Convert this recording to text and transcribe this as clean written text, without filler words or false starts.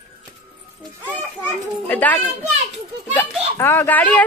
हाँ, गाड़ी।